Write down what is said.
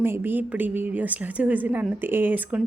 Maybe ఇప్పుడు ఈ వీడియోస్లో చూసి నన్ను వేసుకుంటారు.